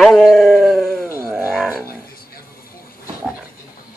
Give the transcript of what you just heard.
Like this ever before.